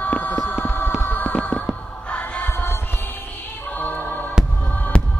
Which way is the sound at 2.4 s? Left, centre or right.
Left.